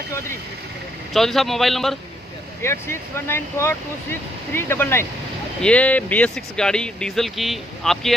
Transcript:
चौधरी। चौधरी साहब, mobile number? 8619426399। ये BS6 गाड़ी डीजल की आपकी।